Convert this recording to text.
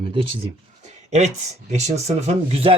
De çizeyim. Evet, 5. sınıfın güzel.